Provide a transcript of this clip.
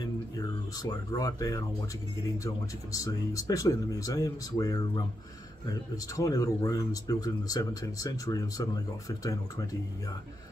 You're slowed right down on what you can get into and what you can see, especially in the museums where these tiny little rooms built in the 17th century have suddenly got 15 or 20